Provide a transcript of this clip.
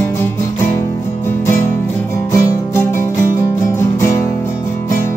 (no speech)